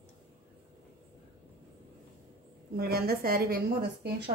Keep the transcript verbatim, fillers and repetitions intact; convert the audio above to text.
உங்களுக்கு எந்த சாரீ வேணுமோ ஒரு ஸ்க்ரீன்ஷாட்.